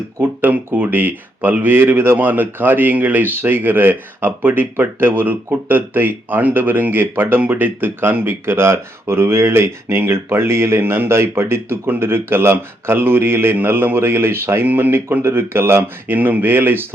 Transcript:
கூட்டம் கூடி பல்வேறு விதமான காரியங்களை செய்கிற அப்படிப்பட்ட ஒரு கூட்டத்தை ஆண்டவர் இங்கே படம் பிடித்து காண்பிக்கிறார். ஒருவேளை நீங்கள் பள்ளியிலே நன்றாய் படித்து கொண்டிருக்கலாம், கல்லூரியிலே நல்ல முறையிலே சைன் பண்ணி கொண்டிருக்கலாம், இன்னும் வேலை.